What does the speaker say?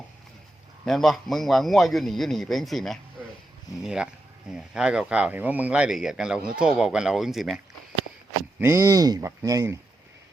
แม่นบ่มึงว่างัวอยู่นี่อยู่นี่เป็นจังซี่แหม เออ นี่ละนี่ท้ายข่าวๆเห็นว่ามึงรายละเอียดกันเราคือโทรบอกกันเราจังซี่แหม นี่บักใหญ่นี่